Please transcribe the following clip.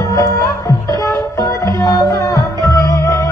Kang padha.